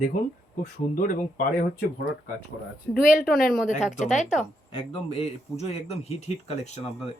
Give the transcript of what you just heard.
দেখুন খুব সুন্দর এবং পাড়ে হচ্ছে ভরাট কাজ করা আছে। ডুয়েল টোনের মধ্যে থাকছে, তাই তো? একদম, এই পুজোয় একদম hit hit collection আপনাদের।